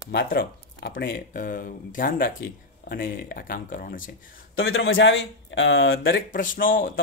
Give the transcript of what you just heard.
માત્ર આપણે ધ્યાન રાખી અને આ કામ કરવાનું છે. તો મિત્રો, મજા આવી. દરેક પ્રશ્નો.